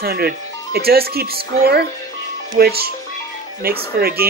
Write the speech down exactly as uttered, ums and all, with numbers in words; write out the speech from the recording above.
hundred. It does keep score, which makes for a game.